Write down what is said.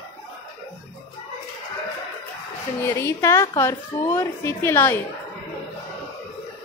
سنيوريتا، كارفور، سيتي لايت.